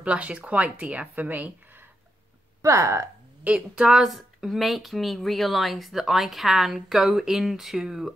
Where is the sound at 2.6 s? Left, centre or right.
Right.